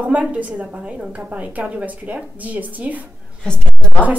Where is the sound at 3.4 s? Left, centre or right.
Centre.